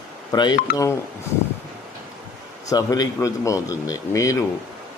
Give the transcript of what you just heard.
ప్రయత్నం సఫలీకృతం అవుతుంది. మీరు.